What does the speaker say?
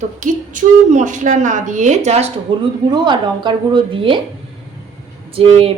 তো কিচ্ছু মশলা না দিয়ে জাস্ট হলুদ গুঁড়ো আর লঙ্কার গুঁড়ো দিয়ে যে